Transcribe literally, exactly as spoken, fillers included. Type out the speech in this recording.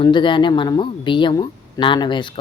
ముందుగానే మనము బియ్యము నానవేసుకో.